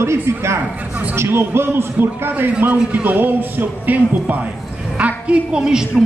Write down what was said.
Glorificar. Te louvamos por cada irmão que doou o seu tempo, Pai, aqui como instrumento.